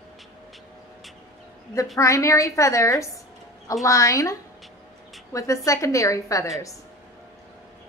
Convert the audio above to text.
The primary feathers align with the secondary feathers.